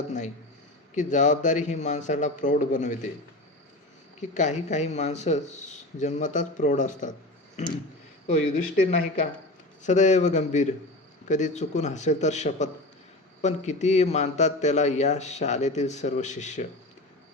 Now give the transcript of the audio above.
नाही की जबाबदारी ही माणसाला प्रौढ बनविते, की काही काही माणसं जन्मताच प्रौढ असतात. तो युधिष्ठिर नाही का? सदैव गंभीर, कधी चुकून हसेल तर शपथ. पण किती मानतात त्याला या शाळेतील सर्व शिष्य.